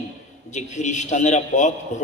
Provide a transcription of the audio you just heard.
যে খ্রিস্টানেরা পথ।